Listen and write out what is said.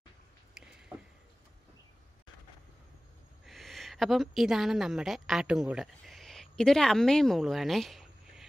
അപ്പം ഇതാണ് നമ്മുടെ ആട്ടുംകൂട്. ഇതൊരു അമ്മയും മോളുമാണേ.